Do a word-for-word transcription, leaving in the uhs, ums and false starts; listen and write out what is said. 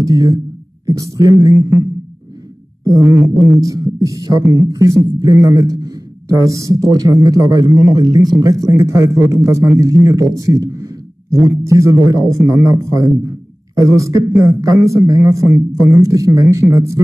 Die extrem Linken. Ähm, und ich habe ein Riesenproblem damit, dass Deutschland mittlerweile nur noch in links und rechts eingeteilt wird und dass man die Linie dort zieht, wo diese Leute aufeinanderprallen. Also es gibt eine ganze Menge von vernünftigen Menschen dazwischen.